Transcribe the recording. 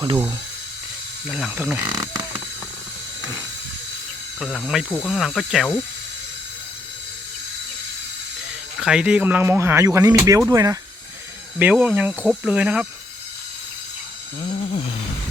มาดู ด้านหลังสักหน่อย ข้างหลังไม่ผูกข้างหลังก็แจ๋ว ใครที่กำลังมองหาอยู่คันนี้มี belt ด้วยนะ belt ยังครบเลยนะครับ